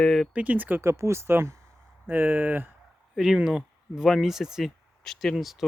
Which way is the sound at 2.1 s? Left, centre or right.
Right.